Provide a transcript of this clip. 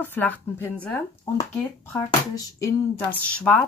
Flachtenpinsel und geht praktisch in das Schwarze.